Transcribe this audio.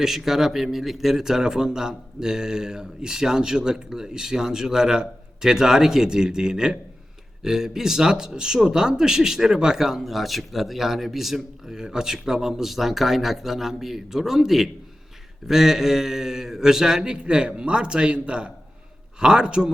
Birleşik Arap Emirlikleri tarafından isyancılara tedarik edildiğini bizzat Sudan Dışişleri Bakanlığı açıkladı. Yani bizim açıklamamızdan kaynaklanan bir durum değil. Ve özellikle Mart ayında Hartum'un